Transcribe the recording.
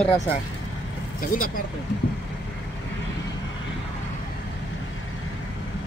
Raza. Segunda parte.